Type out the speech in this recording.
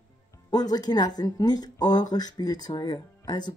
Unsere Kinder sind nicht eure Spielzeuge. Also